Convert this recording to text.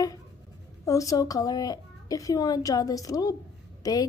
Also color it. If you want to draw this little big.